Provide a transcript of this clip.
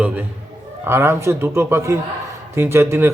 আরামসে দুটো পাখি 3-4 দিনে।